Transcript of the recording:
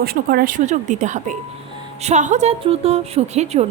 প্রশ্ন করার সুযোগ দিতে হবে। সহজ আর দ্রুত সুখের জন্য।